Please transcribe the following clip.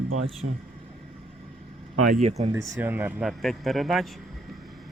Бачу. А, є кондиціонер, да, 5 передач.